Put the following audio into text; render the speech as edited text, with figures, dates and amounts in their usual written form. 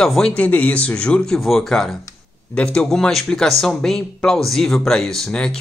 Eu vou entender isso, juro que vou, cara. Deve ter alguma explicação bem plausível para isso, né? Que